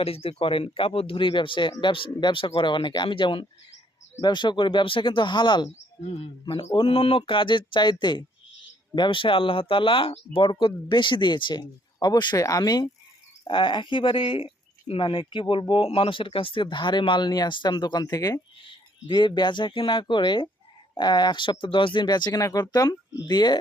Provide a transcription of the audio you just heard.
যদি করেন, কাপড় ধুরি ব্যবসা ব্যবসা ব্যবসা করে অনেকে। আমি যেমন ব্যবসা করি, ব্যবসা কিন্তু হালাল, মানে অন্য অন্য কাজের চাইতে ব্যবসায় আল্লাহ তাআলা বরকত বেশি দিয়েছে। অবশ্যই আমি একেবারেই মানে কি বলবো, মানুষের কাছ থেকে ধারে মাল নিয়ে আসতাম দোকান থেকে, দিয়ে বেচা কেনা করে এক সপ্তাহ 10 দিন বেচা কেনা করতাম, দিয়ে।